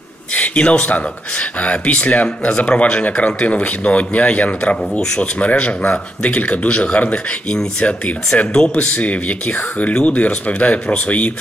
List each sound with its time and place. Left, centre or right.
0.3 s speech: left